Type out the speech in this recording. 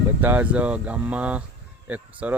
બધા જ ગામમાં એક સરસ.